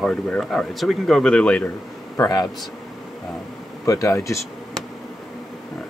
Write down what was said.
Hardware. All right, so we can go over there later, perhaps. But I just... All right.